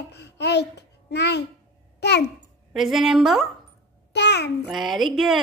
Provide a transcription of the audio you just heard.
8, 9, 10. What is the number? 10. Very good.